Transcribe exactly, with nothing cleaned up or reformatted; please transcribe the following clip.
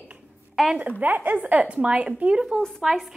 And that is it, my beautiful spice